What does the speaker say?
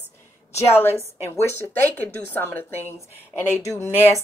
jealous and wish that they could do some of the things, and they do nasty.